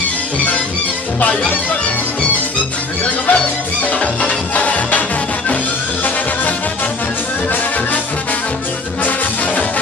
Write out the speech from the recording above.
Pa' allá y pa' acá. ¡Échale, compadre!